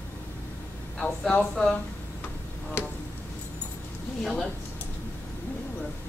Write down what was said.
Alfalfa, Pellets.